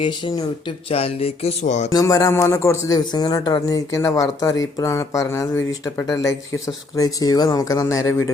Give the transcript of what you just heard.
YouTube ചാനലിലേക്ക് സ്വാഗതം. ഇന്നും വരാൻ പോകുന്ന കുറച്ച് ദിവസങ്ങളായിട്ട് അറിഞ്ഞിരിക്കേണ്ട വാർത്ത അറിയിപ്പുകളാണ് പറഞ്ഞത്. വീഡിയോ ഇഷ്ടപ്പെട്ട ലൈക്ക്, സബ്സ്ക്രൈബ് ചെയ്യുക. നമുക്കെന്നാൽ നേരെ വീഡിയോ.